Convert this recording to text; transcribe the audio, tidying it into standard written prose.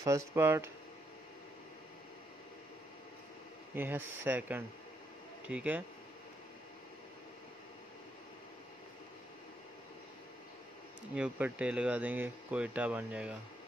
First part, ये है second, ठीक है। ये ऊपर टे लगा देंगे, क्वेटा बन जाएगा।